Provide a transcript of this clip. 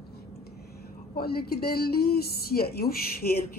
Olha que delícia! E o cheiro que